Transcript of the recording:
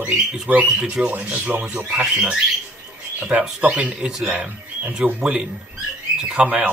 Is welcome to join as long as you're passionate about stopping Islam and you're willing to come out.